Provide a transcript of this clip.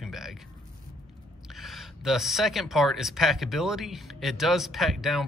Bag. The second part is packability. It does pack down.